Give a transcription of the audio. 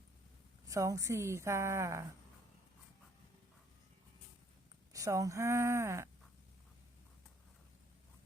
24ค่ะ 25